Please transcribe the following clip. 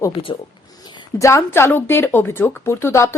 অভিযোগ। যান চালকদের অভিযোগ, পূর্ত দপ্তর।